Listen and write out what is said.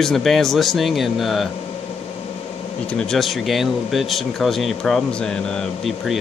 The band's listening, and you can adjust your gain a little bit. Shouldn't cause you any problems, and be pretty